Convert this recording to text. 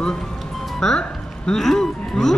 ฮะ